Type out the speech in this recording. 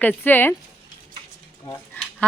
कच्चे आहेत.